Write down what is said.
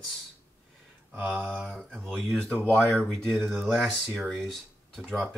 And we'll use the wire we did in the last series to drop